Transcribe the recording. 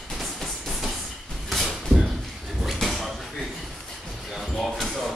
Keep working, keep working. Cross your feet. Down the ball of your toe.